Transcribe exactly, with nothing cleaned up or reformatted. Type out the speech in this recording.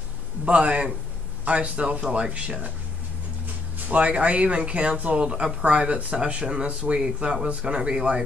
But I still feel like shit. Like, I even canceled a private session this week that was gonna be like